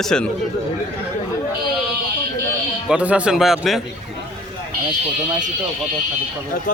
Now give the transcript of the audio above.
কত চাচ্ছেন ভাই আপনি? আমি প্রথমে আসি তো, কত সঠিক।